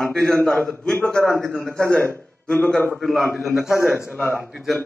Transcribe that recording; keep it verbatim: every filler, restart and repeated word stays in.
Antigen ତା ଭିତରେ ଦୁଇ ପ୍ରକାର ଆଣ୍ଟିଜେନ ଦେଖାଯାଏ, ଦୁଇ ପ୍ରକାର ପ୍ରୋଟିନର ଆଣ୍ଟିଜେନ ଦେଖାଯାଏ। ସେ ହେଲା ଆଣ୍ଟିଜେନ।